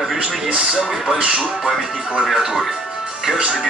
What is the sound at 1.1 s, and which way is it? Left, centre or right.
Speech, right.